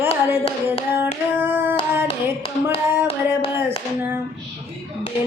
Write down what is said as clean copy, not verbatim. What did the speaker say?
आले दोघे जण आले कमळावर बसून.